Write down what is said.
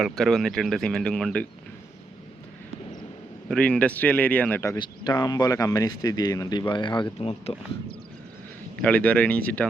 ആൾക്കാർ വന്നിട്ടുണ്ട് സിമെൻറ്റും കൊണ്ട്. ഒരു ഇൻഡസ്ട്രിയൽ ഏരിയ ആണ് കേട്ടോ. ഇഷ്ടം പോലെ കമ്പനി സ്ഥിതി ചെയ്യുന്നുണ്ട് ഈ ഭാഗത്ത് മൊത്തം. ഇയാൾ ഇതുവരെ എണീച്ചിട്ടാന്ന്.